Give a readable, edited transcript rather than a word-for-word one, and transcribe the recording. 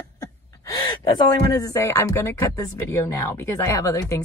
That's all I wanted to say. I'm going to cut this video now because I have other things.